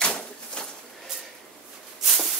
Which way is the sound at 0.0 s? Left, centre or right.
Centre.